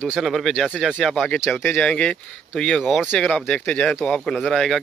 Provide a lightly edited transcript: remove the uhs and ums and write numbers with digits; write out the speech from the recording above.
दूसरे नंबर पे जैसे जैसे आप आगे चलते जाएंगे तो ये गौर से अगर आप देखते जाएँ तो आपको नज़र आएगा।